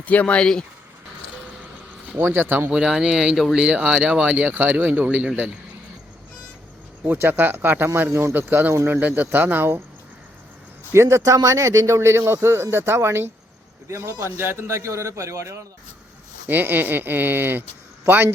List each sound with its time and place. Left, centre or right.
0.0 s speech: left
2.1 s speech: right
2.6 s speech: centre
7.0 s speech: right
9.0 s speech: right
10.9 s a man's voice: right
11.2 s a man's voice: right
13.8 s a man's voice: right
16.5 s speech: right